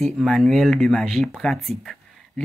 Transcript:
Manuel de magie pratique.